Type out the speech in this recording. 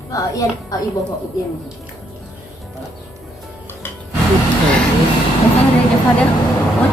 เอาเอียนเอาอีกบ่พออีกเอียน อย่าเข้าเด้ออย่าเข้าเด้อ.